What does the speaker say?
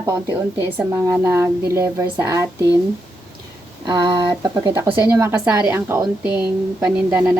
Paunti-unti sa mga nag-deliver sa atin. At papakita ko sa inyo, mga kasari, ang kaunting paninda na.